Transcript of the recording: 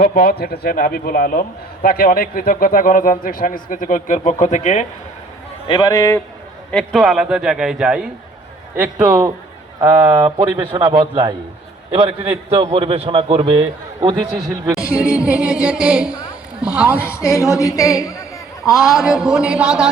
পথ হেঁটেছেন হাবিবুল আলম, তাকে অনেক কৃতজ্ঞতা গণতান্ত্রিক সাংস্কৃতিক ঐক্যের পক্ষ থেকে। এবারে একটু আলাদা জায়গায় যাই, একটু পরিবেশনা বদলাই। এবার একটি নৃত্য পরিবেশনা করবে উদীচী শিল্পী। সিঁড়ি ভেঙে যেতে, ভাসতে নদীতে, আর বনে বাঁধা।